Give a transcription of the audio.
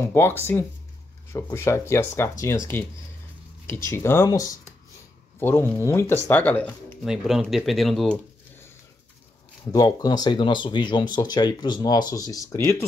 Unboxing. Deixa eu puxar aqui as cartinhas que tiramos. Foram muitas, tá, galera? Lembrando que dependendo do alcance aí do nosso vídeo, vamos sortear aí para os nossos inscritos.